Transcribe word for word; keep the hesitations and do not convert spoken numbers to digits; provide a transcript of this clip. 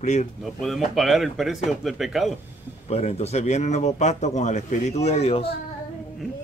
No podemos pagar el precio del pecado. Pero entonces viene el nuevo pacto con el Espíritu de Dios.